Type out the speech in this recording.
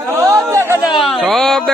সব।